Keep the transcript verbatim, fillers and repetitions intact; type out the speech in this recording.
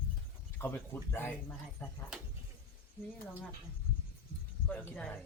เขาไปขุดได้ มาให้พระทะ นี่เรางัดนะ ก็ เดี๋ยวคิดได้